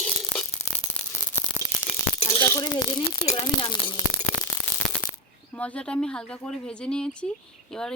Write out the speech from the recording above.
হালকা করে ভেজে নিয়েছি, এবার আমি নামিয়ে নেব। মশলাটা আমি হালকা করে ভেজে নিয়েছি। এবার।